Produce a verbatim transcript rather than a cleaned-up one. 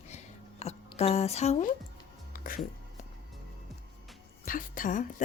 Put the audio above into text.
아까 사온 그 파스타.